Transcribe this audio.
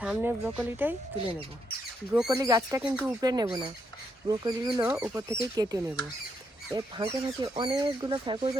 সামনের ব্রোকলিটাই তুলে নেব। ব্রোকলি গাছটা কিন্তু উপড়ে নেব না, ব্রোকলিগুলো উপর থেকেই কেটে নেব। এর ফাঁকে ফাঁকে অনেকগুলো ফ্যাঁকড়।